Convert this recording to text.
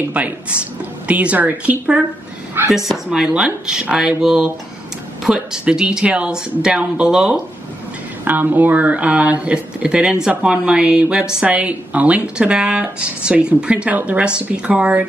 Bites. These are a keeper. This is my lunch. I will put the details down below, or if it ends up on my website, I'll link to that so you can print out the recipe card.